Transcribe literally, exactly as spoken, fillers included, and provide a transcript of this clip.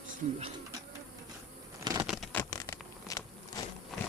Bismillah.